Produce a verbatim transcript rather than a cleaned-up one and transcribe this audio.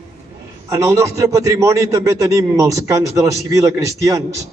En el nostre patrimoni també tenim els cants de la Sibila cristians.